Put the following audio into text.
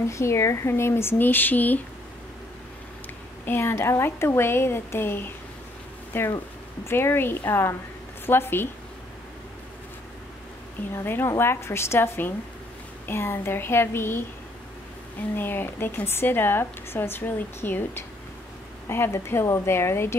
Here, her name is Neeshee, and I like the way that they're very fluffy. You know, they don't lack for stuffing, and they're heavy, and they can sit up, so it's really cute. I have the pillow there. They do